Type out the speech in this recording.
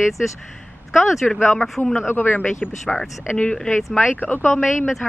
Dus het kan natuurlijk wel, maar ik voel me dan ook wel weer een beetje bezwaard. En nu reed Maaike ook wel mee met haar.